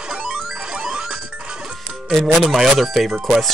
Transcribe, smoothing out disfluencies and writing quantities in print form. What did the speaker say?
And one of my other favorite quests